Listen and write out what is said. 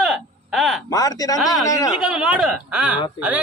ಮಾಡ್ತೀನಿ. ಮಾಡು. ಅದೇ.